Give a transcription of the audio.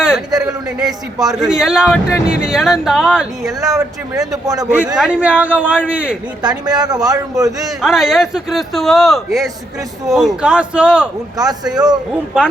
மனிதர்கள் உன்னை நேசிப்பார்கள். இது எல்லாவற்றையும் நீ இழந்தால், நீ எல்லாவற்றையும் இழந்து போன நீ போது, தனிமையாக வாழ்வி. நீ தனிமையாக வாழும்போது, ஆனா இயேசு கிறிஸ்துவோ, இயேசு கிறிஸ்துவோ, உன் காசோ, உன் காசையோ, உன் பண.